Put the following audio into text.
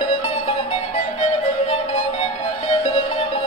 (no speech)